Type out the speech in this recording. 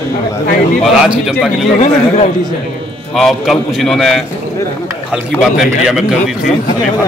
और राज्य की जनता के लिए लड़ते हैं। और कल कुछ इन्होंने हल्की बातें मीडिया में कर दी थी।